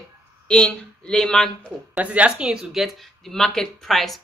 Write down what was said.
In Lehman Co. That is asking you to get the market price.